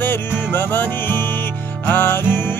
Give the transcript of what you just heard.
れるままに歩。